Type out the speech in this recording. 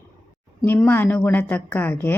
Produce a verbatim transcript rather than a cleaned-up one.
ನಿಮ್ಮ ಅನುಗುಣ ತಕ್ಕ ಹಾಗೆ.